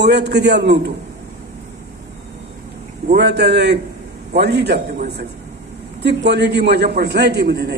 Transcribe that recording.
गोव्यात कधी आलो नव्हतो. गोव्यात एक क्वालिटी लागते माणसाची, ती क्वालिटी माझ्या पर्सनॅलिटीमध्ये नाही.